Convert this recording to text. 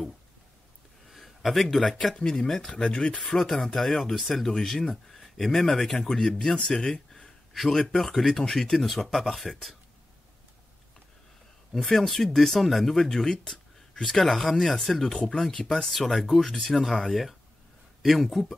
Avec de la 4 mm, la durite flotte à l'intérieur de celle d'origine, et même avec un collier bien serré, j'aurais peur que l'étanchéité ne soit pas parfaite. On fait ensuite descendre la nouvelle durite jusqu'à la ramener à celle de trop-plein qui passe sur la gauche du cylindre arrière, et on coupe